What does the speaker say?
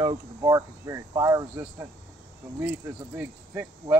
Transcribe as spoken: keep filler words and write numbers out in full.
Oak, the bark is very fire resistant. The leaf is a big thick leather.